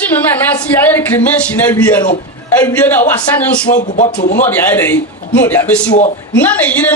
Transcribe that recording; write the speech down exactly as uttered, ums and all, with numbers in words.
No na anaasɛ yɛayɛ cremation awie no awie no a, wasa ne nso agu bɔtɔ mu na ɔde ayɛ dɛ na ɔde abɛsi hɔ na ne yere.